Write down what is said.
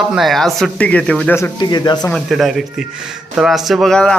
नाही, आज सुट्टी घेते, उद्या सुट्टी घेते असं म्हणते डायरेक्ट ती. तर असं बघा.